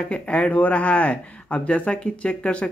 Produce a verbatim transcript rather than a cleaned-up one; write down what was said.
Add हो रहा है। अब जैसा कि चेक कर सकते।